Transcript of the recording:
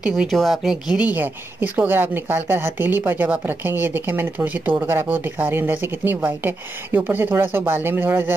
हुई जो आपने गिरी है, इसको अगर आप निकाल कर हथेली पर जब आप रखेंगे, ये देखें मैंने थोड़ी सी तोड़कर आपको दिखा रही हूँ अंदर से कितनी वाइट है। ये ऊपर से थोड़ा सा उबालने में थोड़ा।